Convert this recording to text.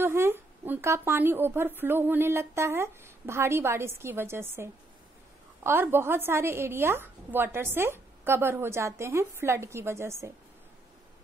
हैं उनका पानी ओवरफ्लो होने लगता है भारी बारिश की वजह से और बहुत सारे एरिया वाटर से कवर हो जाते हैं फ्लड की वजह से।